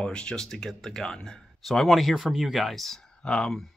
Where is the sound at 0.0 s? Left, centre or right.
Left.